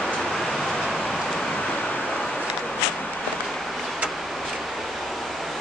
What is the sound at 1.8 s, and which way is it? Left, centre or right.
Vehicle, left.